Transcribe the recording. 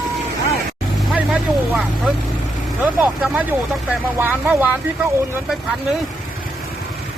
อ้าวไม่มาอยู่อ่ะ เธอบอกจะมาอยู่ตั้งแต่เมื่อวาน เมื่อวานพี่ก็โอนเงินไป1,000